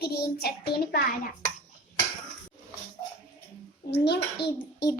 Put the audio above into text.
Green ചട്ടീന് param. ഇനി.